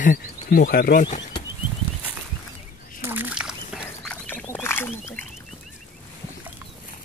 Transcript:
Mojarrón.